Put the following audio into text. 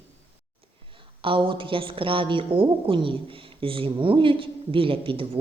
А от яскраві окуні зимують біля підводних.